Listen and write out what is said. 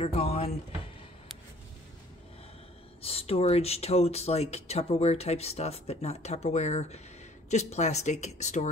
Are gone. Storage totes like Tupperware type stuff, but not Tupperware, just plastic